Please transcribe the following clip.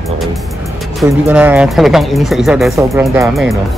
Okay. So hindi ko na talagang inisa-isa dahil sobrang dami, no?